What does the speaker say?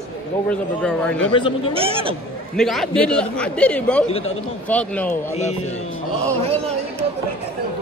Go raise up a girl right now. Go raise up a girl right now. Nigga, I did it. I did it, bro. You got the other phone? Fuck no, I left it. Oh, hell no. You go to that.